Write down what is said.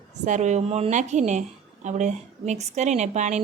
સારું એવું મોણ નાખીને આપણે મિક્સ કરીને પાણી.